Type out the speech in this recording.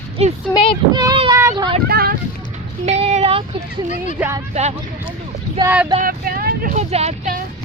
इसमें तेरा घाटा मेरा कुछ नहीं जाता, ज्यादा प्यार हो जाता।